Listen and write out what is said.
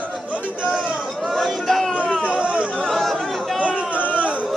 Govinda! Govinda! Govinda!